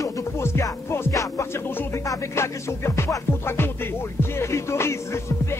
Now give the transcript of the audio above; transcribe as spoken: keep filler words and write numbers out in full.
De Posca, pense qu'à partir d'aujourd'hui avec l'agression verbale, faudra compter. Clitoris, Lucifer.